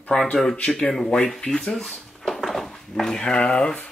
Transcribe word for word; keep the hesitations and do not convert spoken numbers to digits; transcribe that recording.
Pronto chicken white pizzas. We have